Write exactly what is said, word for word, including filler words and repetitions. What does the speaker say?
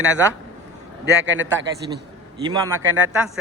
Jenazah, dia akan letak kat sini. Imam akan datang.